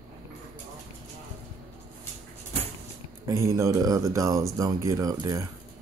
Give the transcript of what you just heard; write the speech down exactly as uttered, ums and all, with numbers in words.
And he know the other dogs don't get up there.